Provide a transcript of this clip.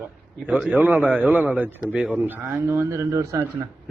எவ்வளோ நாள் ஆச்சு தம்பி? ஒரு நிமிஷம். நாங்கள் வந்து 2 வருஷம் ஆச்சுண்ணா.